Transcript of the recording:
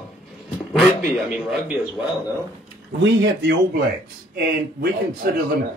Rugby, I mean rugby as well, no? We have the All Blacks, and we consider them.